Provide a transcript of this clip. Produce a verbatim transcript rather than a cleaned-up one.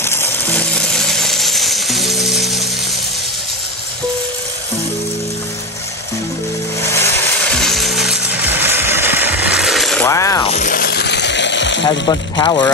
Wow. Has a bunch of power.